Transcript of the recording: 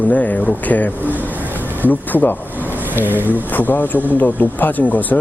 이렇게 roof가 조금 더 높아진 것을.